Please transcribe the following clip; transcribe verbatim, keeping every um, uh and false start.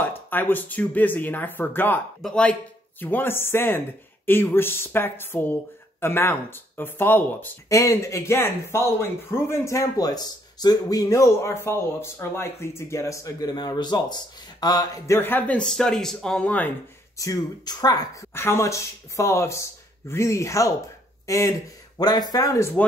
I was too busy and I forgot. But like, you wanna send a respectful amount of follow-ups. And again, following proven templates so that we know our follow-ups are likely to get us a good amount of results. Uh, there have been studies online to track how much follow-ups really help. And what I found is one